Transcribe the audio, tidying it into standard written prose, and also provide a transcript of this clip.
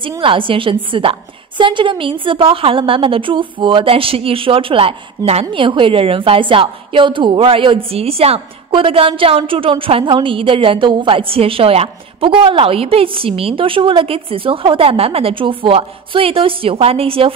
金老先生赐的。虽然这个名字包含了满满的祝福，但是一说出来难免会惹人发笑，又土味儿又吉祥。郭德纲这样注重传统礼仪的人都无法接受呀。不过老一辈起名都是为了给子孙后代满满的祝福，所以都喜欢那些。